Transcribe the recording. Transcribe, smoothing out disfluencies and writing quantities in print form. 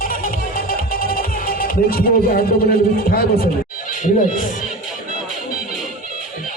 Next pose, abdominal with thigh muscle. Relax.